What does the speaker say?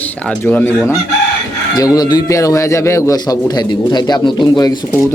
আর জোড়া নিব না। যেগুলো দুই পেয়ার হয়ে যাবে ওগুলো সব উঠাই দিব, উঠাইতে আপনি নতুন করে কিছু কবুতর।